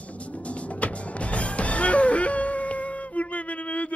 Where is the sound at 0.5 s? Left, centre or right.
Left.